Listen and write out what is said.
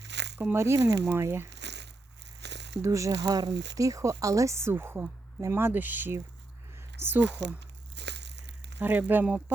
Комарів немає. Дуже гарно, тихо, але сухо. Нема дощів. Сухо. Гребемо.